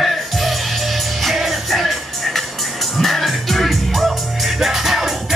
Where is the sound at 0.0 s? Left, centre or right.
Centre.